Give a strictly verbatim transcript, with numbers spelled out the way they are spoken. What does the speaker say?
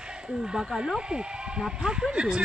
Kuba kaloku napha.